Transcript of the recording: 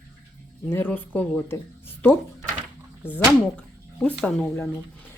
Не розколоти. Стоп! Замок установлено.